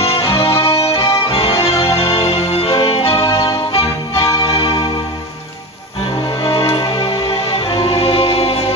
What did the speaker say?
(no speech)